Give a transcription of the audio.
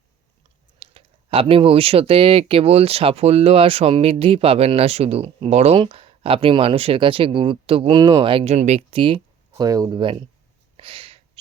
আপনি ভবিষ্যতে কেবল সাফল্য আর সমৃদ্ধিই পাবেন না শুধু, বরং আপনি মানুষের কাছে গুরুত্বপূর্ণ একজন ব্যক্তি হয়ে উঠবেন।